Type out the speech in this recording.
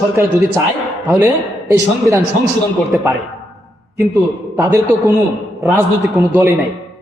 সরকার যদি চায় তাহলে এই সংবিধান সংশোধন করতে পারে, কিন্তু তাদের তো কোনো রাজনৈতিক কোনো দলই নাই।